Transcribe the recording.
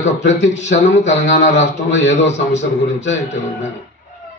ప్రతి క్షణము తెలంగాణ రాష్ట్రంలో ఏదో సమస్యల గురించే ఇటు.